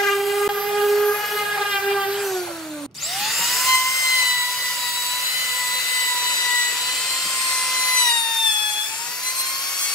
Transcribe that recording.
(no speech)